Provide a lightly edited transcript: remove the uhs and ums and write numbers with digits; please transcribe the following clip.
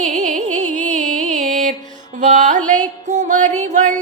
வாலை குமரி.